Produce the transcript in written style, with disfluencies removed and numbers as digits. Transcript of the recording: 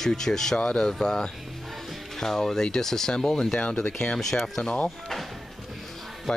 Shoot you a shot of how they disassembled and down to the camshaft and all. By